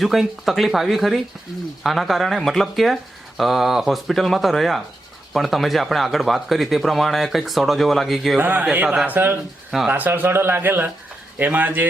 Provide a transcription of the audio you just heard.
બીજું કંઈક તકલીફ આવી ખરી આના કારણે? મતલબ કે હોસ્પિટલમાં તો રહ્યા, પણ તમે જે આપણે આગળ વાત કરી તે પ્રમાણે કંઈક સડો જેવો લાગી ગયો એવું તમે એ કહેતા હતા. પાછળ સડો લાગેલા, એમાં જે.